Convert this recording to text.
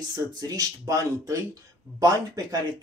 Să-ți riști banii tăi, bani pe care